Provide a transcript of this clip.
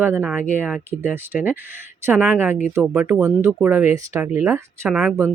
ಅದನ್ನು ಹಾಗೆ ಹಾಕಿದ್ದೆ ಅಷ್ಟೇ. ಚೆನ್ನಾಗಾಗಿತ್ತು ಒಬ್ಬಟ್ಟು, ಒಂದು ಕೂಡ ವೇಸ್ಟ್ ಆಗಲಿಲ್ಲ, ಚೆನ್ನಾಗಿ ಬಂತು.